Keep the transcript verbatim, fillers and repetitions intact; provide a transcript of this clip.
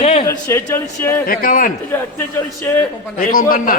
शेहेचाळीसशे. एकावन्न. अठ्ठेचाळीसशे. एकोणपन्नास.